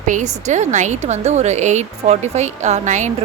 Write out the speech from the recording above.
பேசிட்டு நைட் வந்து ஒரு 8:45 9.